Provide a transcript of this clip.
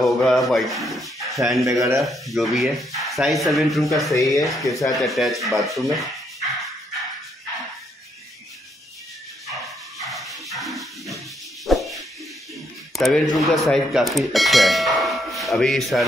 होगा, white fan वगैरह जो भी है। Size servant room का सही है, इसके साथ अटैच बाथरूम है। सर्वेंट रूम का साइज काफ़ी अच्छा है। अभी सारे।